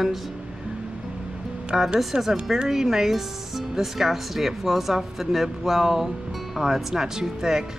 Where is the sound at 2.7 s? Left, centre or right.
Centre.